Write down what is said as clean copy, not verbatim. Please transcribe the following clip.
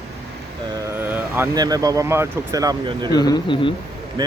Anneme babama çok selam gönderiyorum.